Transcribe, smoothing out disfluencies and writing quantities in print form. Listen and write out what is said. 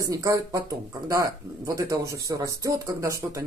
Возникают потом, когда вот это уже все растет, когда что-то